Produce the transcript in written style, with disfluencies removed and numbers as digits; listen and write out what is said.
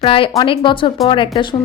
প্রায় অনেক বছর পর একটা সুন্দর।